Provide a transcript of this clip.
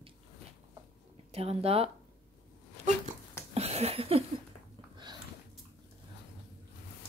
자, 간다.